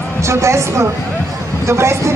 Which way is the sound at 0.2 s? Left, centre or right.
Right.